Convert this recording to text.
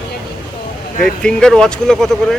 এই ফিঙ্গার ওয়াচগুলো কত করে?